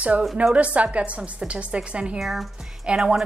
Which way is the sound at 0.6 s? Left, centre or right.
Right.